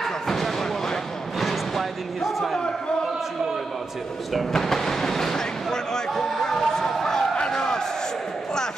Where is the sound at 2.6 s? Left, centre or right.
Centre.